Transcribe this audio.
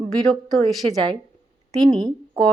বিরক্ত এসে যায়। তিনি।